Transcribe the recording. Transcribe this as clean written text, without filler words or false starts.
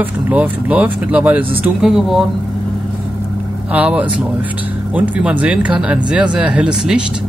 Läuft und läuft und läuft. Mittlerweile ist es dunkel geworden, aber es läuft. Und wie man sehen kann, ein sehr, sehr helles Licht.